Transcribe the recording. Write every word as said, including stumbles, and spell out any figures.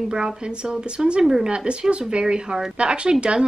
Brow pencil. This one's in brunette. This feels very hard. That actually doesn't